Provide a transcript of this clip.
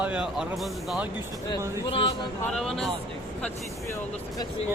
Ya arabanızı daha güçlü tutmanızı Evet, bunu alın, istiyorsanız arabanız bunu alacaksınız. Kaç HP olursa kaç beygir.